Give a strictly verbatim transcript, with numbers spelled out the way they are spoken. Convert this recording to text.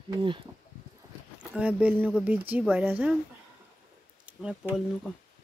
एउटा बेल्नुको बिजी भइरहेछ, एउटा पोल्नुको।